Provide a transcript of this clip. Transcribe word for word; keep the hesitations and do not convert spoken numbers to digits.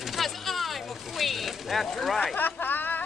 'Cause I'm a queen. That's right.